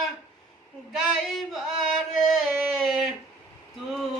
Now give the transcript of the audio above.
গাইবারে।